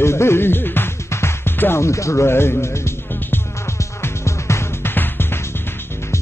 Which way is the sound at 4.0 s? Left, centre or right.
Left.